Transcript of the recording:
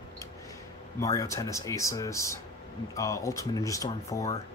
Mario Tennis Aces, Ultimate Ninja Storm 4.